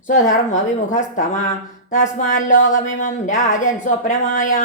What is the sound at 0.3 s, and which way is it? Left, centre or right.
Speech, left.